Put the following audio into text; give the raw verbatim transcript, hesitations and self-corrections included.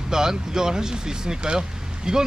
일단 구경을 하실 수 있으니까요. 이건.